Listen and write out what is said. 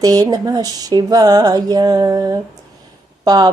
नमः शिवाय।